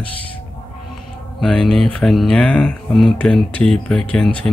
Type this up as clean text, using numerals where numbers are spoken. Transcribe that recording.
Nah, ini fannya, kemudian di bagian sini.